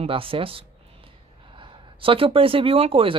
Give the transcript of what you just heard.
Dá acesso. Só que eu percebi uma coisa.